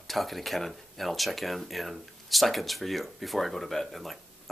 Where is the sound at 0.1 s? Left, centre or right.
Centre.